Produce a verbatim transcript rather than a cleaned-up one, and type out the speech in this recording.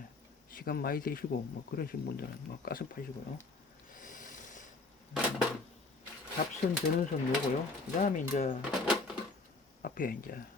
시간 많이 되시고 뭐 그러신 분들은 뭐 가습하시고요. 음, 잡선 전원선 요거요. 그 다음에 이제 앞에 이제.